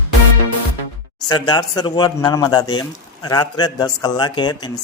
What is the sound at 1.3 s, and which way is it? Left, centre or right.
A man's voice, centre.